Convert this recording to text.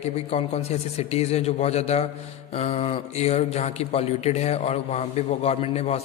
कि भाई कौन कौन सी ऐसी सिटीज़ हैं जो बहुत ज़्यादा एयर जहाँ की पॉल्यूटेड है और वहाँ पे वो गवर्नमेंट ने बहुत।